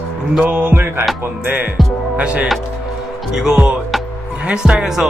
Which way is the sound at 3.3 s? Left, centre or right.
Centre.